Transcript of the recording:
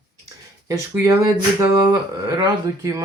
Я ледве дала раду тій.